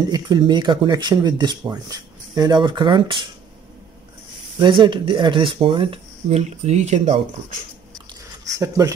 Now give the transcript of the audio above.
It will make a connection with this point, and our current present at this point will reach in the output. Set.